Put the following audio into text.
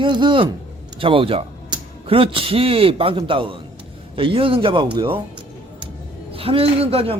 2연승 잡아보자. 그렇지. 빵점 다운. 자, 2연승 잡아보고요. 3연승까지.